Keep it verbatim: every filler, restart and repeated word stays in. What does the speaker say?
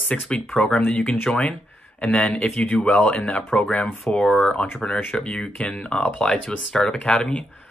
Six-week program that you can join. And then if you do well in that program for entrepreneurship, you can uh, apply to a startup academy.